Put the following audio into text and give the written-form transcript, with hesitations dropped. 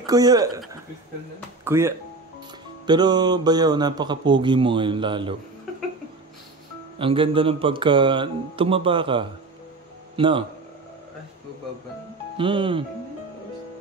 Kuya, Kuya. Pero bayaw, napakapogi mo ngayon lalo. Ang ganda ng pagka tumaba ka. No? Ay, mababa.